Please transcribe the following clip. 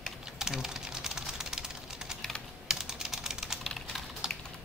아이고.